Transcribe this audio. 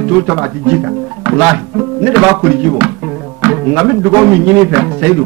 To tobi, a ti ji ta. Walahi, ne de b'a koliji bɔ. Nka n bɛ dugawu min ɲini i fɛ, Seyidu.